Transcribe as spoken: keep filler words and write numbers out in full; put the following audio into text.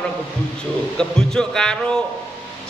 Kebujuk, kebujuk karo.